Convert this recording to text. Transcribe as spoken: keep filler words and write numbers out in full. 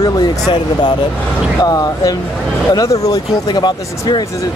Really excited about it. Uh, and another really cool thing about this experience is it.